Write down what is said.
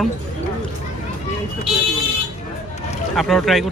আপনারাও ট্রাই।